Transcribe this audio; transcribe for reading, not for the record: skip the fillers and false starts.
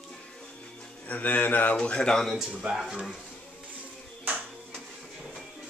And then we'll head on into the bathroom.